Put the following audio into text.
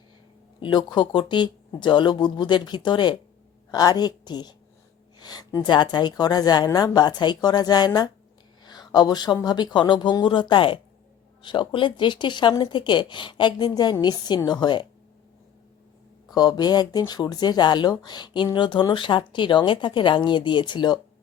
লক্ষ কোটি জলবুদবুদের ভিতরে আর একটি, যাচাই করা যায় না, বাছাই করা যায় না। অবশ্যম্ভাবী ক্ষণভঙ্গুরতায় সকলের দৃষ্টির সামনে থেকে একদিন যায় নিশ্চিহ্ন হয়ে। কবে একদিন সূর্যের আলো ইন্দ্রধনু সাতটি রঙে তাকে রাঙিয়ে দিয়েছিল।